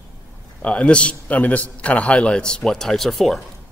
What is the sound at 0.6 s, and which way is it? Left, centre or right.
Speech, centre.